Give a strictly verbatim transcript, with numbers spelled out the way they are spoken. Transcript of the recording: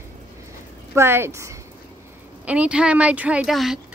But anytime I tried to